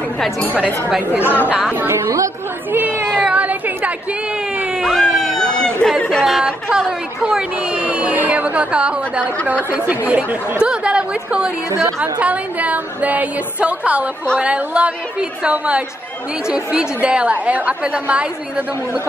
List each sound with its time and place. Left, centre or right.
1.2 s a woman's voice: left
1.9 s a woman's voice: right
2.7 s speech: right
3.3 s a sound: right
4.8 s a sound: centre
5.9 s speech: centre
6.2 s a woman's voice: centre